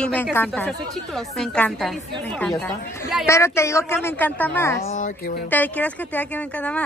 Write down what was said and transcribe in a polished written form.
Me encanta. Se hace chiclosito, Me encanta, me encanta. Ya está. Pero te digo que me encanta más. Ay, qué bueno. ¿Te quieres que te diga que me encanta más?